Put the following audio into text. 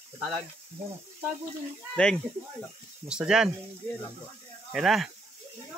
Talag. Deng, kumusta dyan? Yan na.